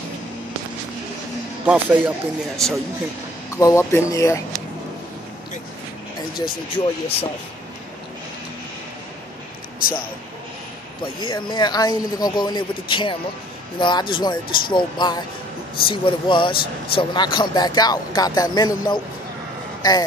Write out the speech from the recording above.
Buffet up in there, so you can go up in there and just enjoy yourself. So, but yeah, man, I ain't even gonna go in there with the camera. You know, I just wanted to stroll by, see what it was. So when I come back out, I got that mental note, and